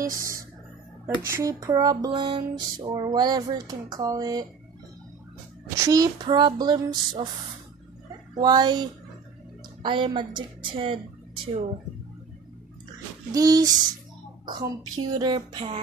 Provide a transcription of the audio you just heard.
The three problems, or whatever you can call it. Three problems of why I am addicted to these computer pads.